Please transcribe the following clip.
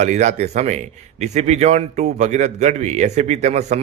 લીધા. તે સમયે DCP zone 2 ભગીરથ Gadhvi, ACP તેમજ.